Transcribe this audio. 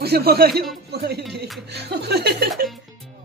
Mga.